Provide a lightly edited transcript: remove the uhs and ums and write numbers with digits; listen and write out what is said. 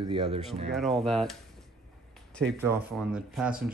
The others now. We got all that taped off on the passenger.